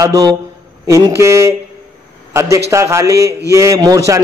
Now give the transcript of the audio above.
यादव इनके अध्यक्षता खाली ये मोर्चा।